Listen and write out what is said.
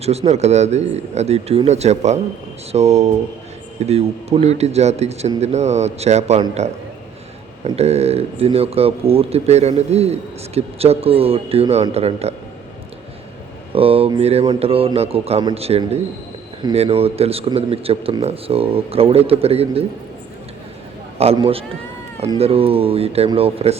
చూస్తున్నారు కదా, అది ట్యూనా చేప. సో ఇది ఉప్పు నీటి జాతికి చెందిన చేప అంట. అంటే దీని యొక్క పూర్తి పేరు అనేది స్కిప్జాక్ ట్యూనా అంటారంట. మీరేమంటారో నాకు కామెంట్ చేయండి, నేను తెలుసుకున్నది మీకు చెప్తున్నా. సో క్రౌడ్ అయితే పెరిగింది, ఆల్మోస్ట్ అందరూ ఈ టైంలో ఫ్రెష్.